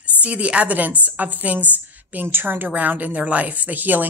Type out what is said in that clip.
see the evidence of things being turned around in their life, the healing.